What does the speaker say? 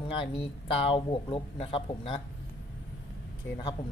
ง่ายมีกาวบวกลบนะครับผมนะ โอเคนะครับผม